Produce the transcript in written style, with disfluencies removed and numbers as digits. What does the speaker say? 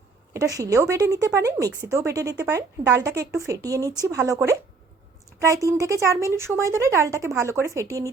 এটা শিলেও বেটে নিতে পারেন, মিক্সিতেও বেটে নিতে পারেন। ডালটাকে একটু ফেটিয়ে নিচ্ছি ভালো করে। প্রায় 3 থেকে 4 মিনিট সময় ধরে ডালটাকে ভালো করে ফেটিয়ে নিতে।